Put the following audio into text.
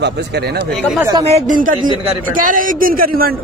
वापस करें ना फिर। कम से कम एक दिन का कह रहे एक दिन का रिफंड।